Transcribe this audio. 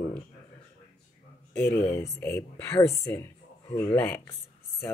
It is a person who lacks